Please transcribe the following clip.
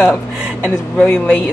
up, and it's really late.